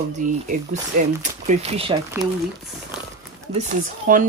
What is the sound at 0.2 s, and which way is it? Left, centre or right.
Speech, right.